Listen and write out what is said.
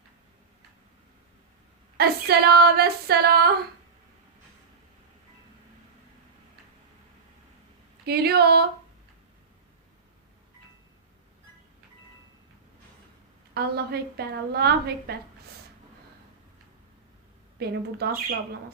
Essela vesselam. Geliyor. Allahu Ekber, Allahu Ekber. Beni burada asla bulamaz.